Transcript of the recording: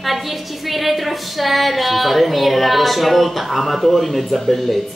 A dirci sui retroscena. Ci faremo la prossima volta Amatori Mezza Bellezza.